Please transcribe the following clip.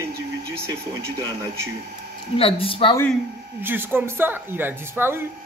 Individu s'est fondu dans la nature. Il a disparu. Juste comme ça, il a disparu.